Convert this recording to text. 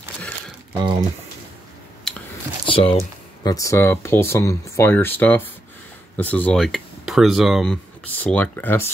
So let's pull some fire stuff. This is like Prism Select S.